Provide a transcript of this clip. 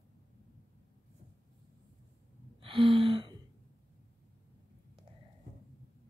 (no speech)